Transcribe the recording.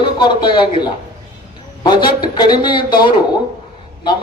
ಕೊರತೆ ಆಗಂಗಿಲ್ಲ. ಬಜೆಟ್ ಕಡಿಮೆ ಇದ್ದವರು ನಮ್ಮ.